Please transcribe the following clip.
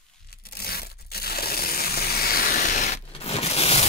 (no speech)